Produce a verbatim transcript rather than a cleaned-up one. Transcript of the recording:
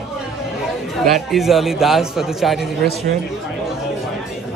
That is Ali Das for the Chinese restaurant.